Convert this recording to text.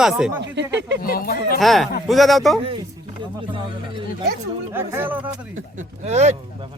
আছে। হ্যাঁ, পূজা দাও তো।